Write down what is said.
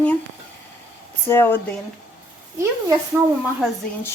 Це один. І в м'ясному магазинчику.